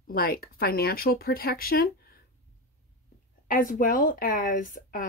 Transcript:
like financial protection, as well as